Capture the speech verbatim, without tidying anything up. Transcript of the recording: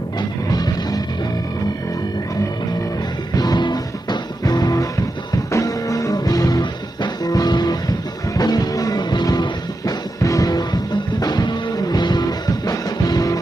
(no speech)